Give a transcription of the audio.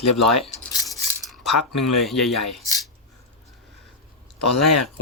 เรียบร้อย พักหนึ่งเลยใหญ่ ๆ ตอนแรก